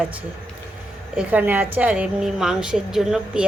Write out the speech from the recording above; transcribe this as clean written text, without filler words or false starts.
আছে, এখানে আছে। আর এমনি মাংসের জন্য পেঁয়াজ।